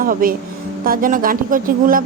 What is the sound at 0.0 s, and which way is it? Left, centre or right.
Speech, right.